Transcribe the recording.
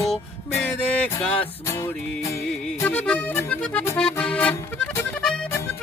Me dejas morir.